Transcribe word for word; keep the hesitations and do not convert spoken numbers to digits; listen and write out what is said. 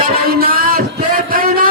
అయినా స్టేట్ అయినా.